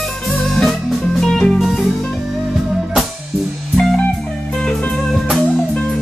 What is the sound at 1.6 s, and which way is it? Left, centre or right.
Music, centre.